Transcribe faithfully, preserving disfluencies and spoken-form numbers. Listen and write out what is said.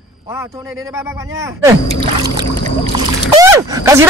Wow, thôi này đến đây bye bye các bạn nhá. Cái gì?